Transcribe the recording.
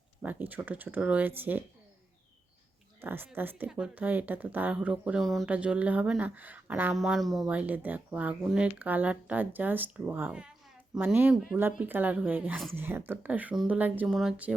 বাকি ছোট ছোট রয়েছে। আস্তে আস্তে করতে হয়, এটা তো তাড়াহুড়ো করে উনুনটা জ্বললে হবে না। আর আমার মোবাইলে দেখো আগুনের কালারটা জাস্ট ওয়াও, মানে গোলাপি কালার হয়ে গেছে, এতটা সুন্দর লাগছে মনে হচ্ছে।